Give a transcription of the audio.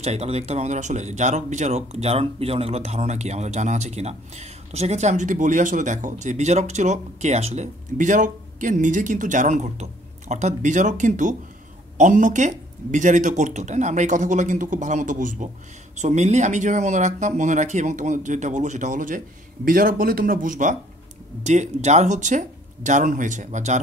চাই তাহলে দেখতে হবে আমাদের আসলে যে জারক বিজারক, জারণ বিজারণ এগুলোর ধারণা কি আমাদের জানা আছে কিনা। তো সেক্ষেত্রে আমি যদি বলি আসলে দেখো যে বিজারক ছিল কে আসলে, বিজারককে নিজে কিন্তু জারণ ঘটতো, অর্থাৎ বিজারক কিন্তু অন্যকে বিজারিত করতো, তাই না? আমরা এই কথাগুলো কিন্তু খুব ভালো মতো বুঝবো। সো মেনলি আমি যেভাবে মনে রাখি এবং তোমাদের যেটা বলবো সেটা হলো যে বিজারক বলে তোমরা বুঝবা যে যার হচ্ছে জারণ হয়েছে বা যার।